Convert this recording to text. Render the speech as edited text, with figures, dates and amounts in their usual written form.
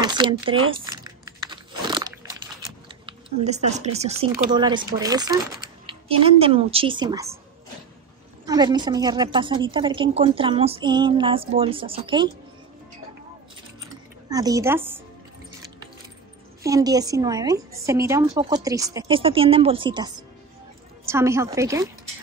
Así en 3. ¿Dónde está el precio? $5 por esa. Tienen de muchísimas. A ver, mis amigas, repasadita a ver qué encontramos en las bolsas, ¿ok? Adidas en 19. Se mira un poco triste. Esta tienda en bolsitas. Tommy Hilfiger.